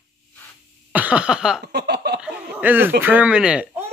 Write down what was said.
This is permanent.